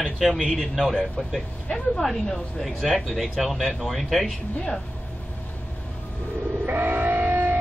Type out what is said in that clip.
To tell me he didn't know that, but they Everybody knows that. Exactly, they tell him that in orientation. Yeah.